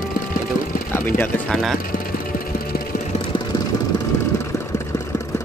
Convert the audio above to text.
Itu tak pindah ke sana.